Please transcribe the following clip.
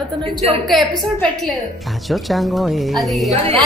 నుంచి ఒక్క ఎపిసోడ్ పెట్టలేదు. Acho chango. అది.